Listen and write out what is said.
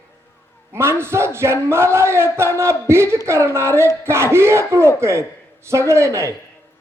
माणसं जन्माला येताना बीज करणारे काही एक लोक आहेत, सगळे नाही.